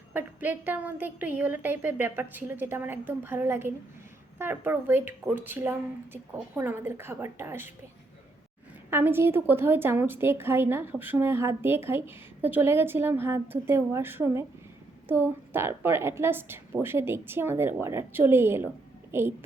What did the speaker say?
But প্লেটটার মধ্যে একটু yellow টাইপের ব্যাপার ছিল, যেটা আমার একদম ভালো লাগেনি। তারপর ওয়েট করছিলাম যে কখন আমাদের খাবারটা আসবে। আমি যেহেতু কোথাও চামচ দিয়ে খাই না, সবসময় হাত দিয়ে খাই, তো চলে গেছিলাম হাত ধুতে ওয়াশরুমে। তো তারপর অ্যাট লাস্ট বসে দেখছি আমাদের অর্ডার চলেই এলো। এই।